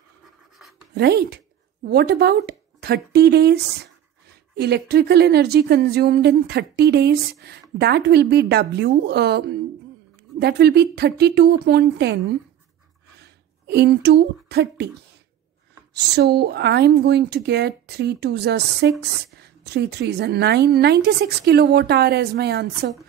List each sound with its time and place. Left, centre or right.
0.2 s writing: centre
0.9 s a woman's voice: right
4.6 s speech: right
13.7 s speech: right
15.9 s speech: right